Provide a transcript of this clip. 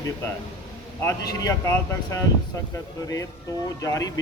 دتا ہے۔ اج شری اکال تخت صاحب سکتریت توں جاری۔